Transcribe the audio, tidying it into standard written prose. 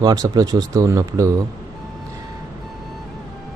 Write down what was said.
వాట్సాప్లో చూస్తూ ఉన్నప్పుడు.